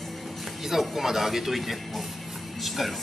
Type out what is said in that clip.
膝をここまで上げといて、こうしっかり。